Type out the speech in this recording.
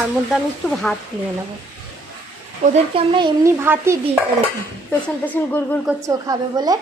তার মধ্যে আমি একটু ভাত নিয়ে নেব। ওদেরকে আমরা এমনি ভাতই দিই, এরকম পেছন পেছন গুড়গুড় করছে ও খাবে বলে।